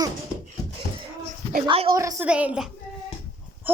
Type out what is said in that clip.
Evet. Ay orası değildi.